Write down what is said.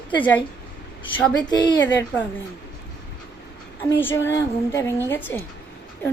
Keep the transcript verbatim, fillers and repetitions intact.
যাই, সবেতেই এদের প্রবলেম। আমি এসব ঘুমটা ভেঙে গেছে।